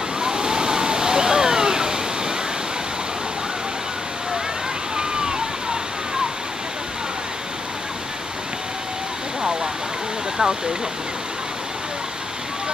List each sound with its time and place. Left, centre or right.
0.2 s waterfall: right
4.9 s waterfall: right
10.4 s speech: right